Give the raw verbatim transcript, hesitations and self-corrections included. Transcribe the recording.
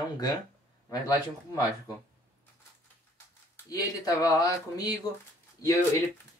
Não Gun, mas lá tinha um cubo mágico. E ele tava lá comigo, e eu, ele.